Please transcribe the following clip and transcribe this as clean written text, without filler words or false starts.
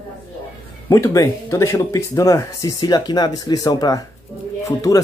Muito bem, tô deixando o Pix Dona Cecília aqui na descrição para futuras.